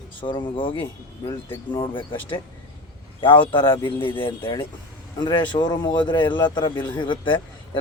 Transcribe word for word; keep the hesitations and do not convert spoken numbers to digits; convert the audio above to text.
ಶೋರೂಮಿಗೆ ಹೋಗಿ ಬಿಲ್ ತೆಗ್ದು ನೋಡಬೇಕಷ್ಟೇ, ಯಾವ ಥರ ಬಿಲ್ ಇದೆ ಅಂತೇಳಿ. ಅಂದರೆ ಶೋರೂಮಿಗೆ ಹೋದರೆ ಎಲ್ಲ ಥರ ಬಿಲ್ ಇರುತ್ತೆ.